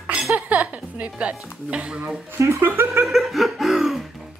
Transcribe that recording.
Nu-i place.